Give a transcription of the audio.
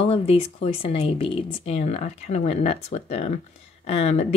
All of these cloisonne beads, and I kind of went nuts with them.